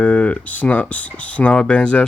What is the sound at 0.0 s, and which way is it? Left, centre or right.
Speech, left.